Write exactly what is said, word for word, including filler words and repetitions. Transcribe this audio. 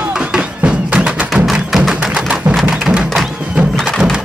(no speech)